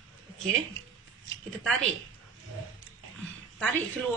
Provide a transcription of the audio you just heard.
Okey. Kita tarik. Tarik keluar.